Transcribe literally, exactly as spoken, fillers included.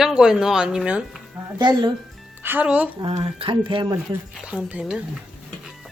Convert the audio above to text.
냉장고에 넣어 아니면 아, 델로. 하루 아, 간 배면 돼. 반 되면?